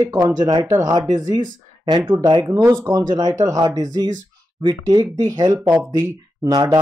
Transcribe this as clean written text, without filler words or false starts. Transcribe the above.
Congenital heart disease, and to diagnose congenital heart disease, we take the help of the NADA.